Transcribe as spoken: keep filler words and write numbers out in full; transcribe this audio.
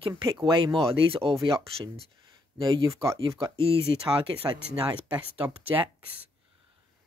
You can pick way more. These are all the options. You know, you've got you've got easy targets like tonight's best objects.